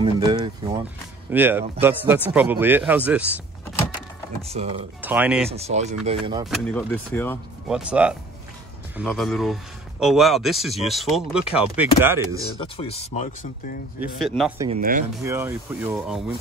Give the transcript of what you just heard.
In there if you want. Yeah, that's probably it. How's this? It's tiny. Decent size in there, you know. And you got this here. What's that? Another little. Oh wow, this is useful. Look how big that is. Yeah, that's for your smokes and things. You fit nothing in there. And here you put your